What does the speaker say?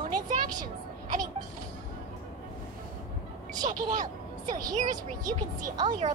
Opponent's actions. I mean, check it out. So here's where you can see all your